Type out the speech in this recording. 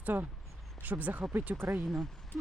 Щоб захопити Україну.